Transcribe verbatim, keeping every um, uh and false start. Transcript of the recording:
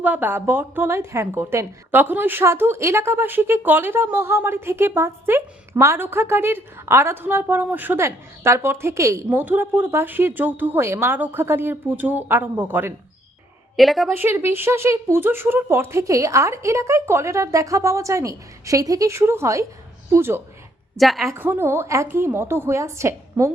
বাবা বটতলায় ধ্যান করতেন। তখন ওই সাধু এলাকাবাসীকে কলেরা মহামারী থেকে বাঁচতে মা রক্ষাকালীর আরাধনার পরামর্শ দেন। তারপর থেকেই মথুরাপুরবাসী যৌথ হয়ে মা রক্ষাকালীর পুজো আরম্ভ করেন। এলাকাবাসীর বিশ্বাস, এই পুজো শুরুর পর থেকে আর এলাকায় কলেরার দেখা পাওয়া যায়নি। সেই থেকেই শুরু হয় পুজো, যা এখনও একই মতো হয়ে আসছে।